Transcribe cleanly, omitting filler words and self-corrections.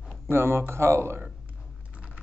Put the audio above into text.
Gamma color.